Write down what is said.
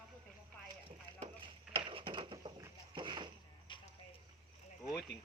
พูดถึงว่าไฟอ่ะไฟเราลด โอ้ยติง